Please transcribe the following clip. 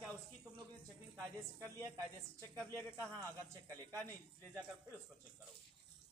क्या उसकी तुम लोगों ने चेकिंग कायदे से कर लिया, कायदे से चेक कर लिया? कहा हाँ, अगर चेक कर लिया, कहा नहीं, ले जाकर फिर उसको चेक करो।